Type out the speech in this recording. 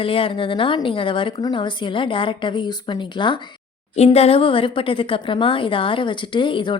இருந்ததுன்னா நீங்கள் அதை வறுக்கணும்னு அவசியம் இல்லை, டேரெக்டாகவே யூஸ் பண்ணிக்கலாம். இந்த அளவு வறுப்பட்டதுக்கு அப்புறமா இதை ஆற வச்சுட்டு இதோட